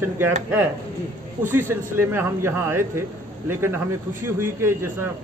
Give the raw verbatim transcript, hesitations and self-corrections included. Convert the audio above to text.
Gap है, उसी सिलसिले में हम यहाँ आए थे, लेकिन हमें खुशी हुई कि जैसा।